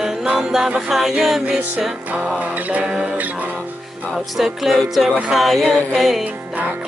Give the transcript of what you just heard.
Nanda, we gaan je missen allemaal. Oudste kleuter, waar ga je heen? Naar